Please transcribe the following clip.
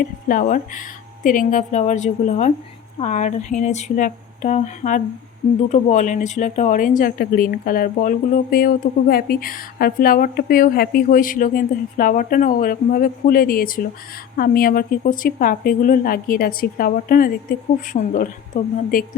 Flower, তেরেঙ্গা flower যেগুলো হয়। আর এনেছিল একটা, আর দুটো বল এনেছিল, একটা অরেঞ্জ আর একটা গ্রিন কালার। বলগুলো পেয়েও তো খুব হ্যাপি, আর ফ্লাওয়ারটা পেয়েও হ্যাপি হয়েছিল, কিন্তু ফ্লাওয়ারটা না ও এরকমভাবে খুলে দিয়েছিলো। আমি আবার কী করছি, পাপড়িগুলো লাগিয়ে রাখছি। ফ্লাওয়ারটা না দেখতে খুব সুন্দর, তো দেখলে।